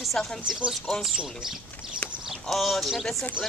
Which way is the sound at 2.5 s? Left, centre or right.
Centre.